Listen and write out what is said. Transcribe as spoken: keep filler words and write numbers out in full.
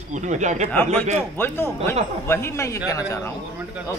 School में जाके पढ़ लेते। हाँ, वही तो वही तो वही वही मैं ये कहना चाह रहा हूँ।